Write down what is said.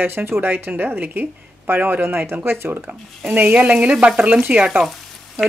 അത്യാവശ്യം ചൂടായിട്ടുണ്ട്. അതിലേക്ക് പഴം ഓരോന്നായിട്ട് നമുക്ക് വെച്ച് കൊടുക്കാം. നെയ്യ് അല്ലെങ്കിൽ ബട്ടറിലും ചെയ്യാം കേട്ടോ. ഒരു